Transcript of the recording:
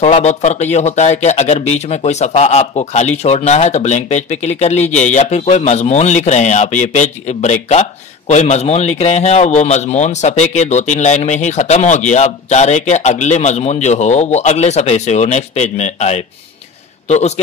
थोड़ा बहुत फ़र्क ये होता है कि अगर बीच में कोई सफ़ा आपको खाली छोड़ना है तो ब्लैंक पेज पे क्लिक कर लीजिए, या फिर कोई मजमून लिख रहे हैं आप, ये पेज ब्रेक का कोई मजमून लिख रहे हैं और वो मजमून सफ़े के 2-3 लाइन में ही ख़त्म हो गया, आप चाह रहे कि अगले मजमून जो हो वो अगले सफ़े से हो, नेक्स्ट पेज में आए, तो उसके।